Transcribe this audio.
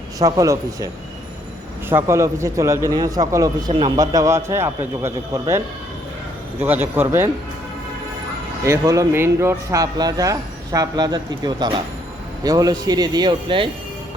সকল অফিসে, সকল অফিসে চলে আসবেন। এখানে সকল অফিসের নাম্বার দেওয়া আছে, আপনি যোগাযোগ করবেন, যোগাযোগ করবেন। এ হলো main road, Shah plaza, Shah plaza তৃতীয় তলা। এ হলো সিঁড়ি দিয়ে উঠলেই।